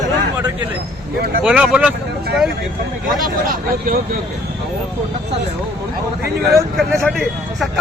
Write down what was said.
बोला बोला. बिनविरोध करण्यासाठी.